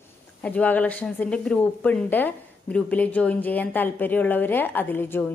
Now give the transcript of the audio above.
Ajwa കളക്ഷൻസിന്റെ group ഉണ്ട്. ഗ്രൂപ്പിൽ join ചെയ്യാൻ താല്പര്യമുള്ളവർ അതിൽ ജോയിൻ.